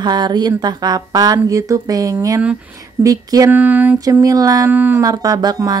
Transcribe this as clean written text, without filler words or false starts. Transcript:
Hari entah kapan gitu pengen bikin cemilan martabak.